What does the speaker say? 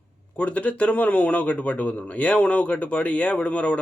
கொடுத்துட்டு திரும்ப நம்ம உணவு கட்டுப்பாட்டுக்கு வந்துடணும். ஏன் உணவு கட்டுப்பாடு, ஏன் விடுமுறை?